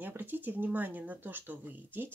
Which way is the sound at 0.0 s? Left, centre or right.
Right.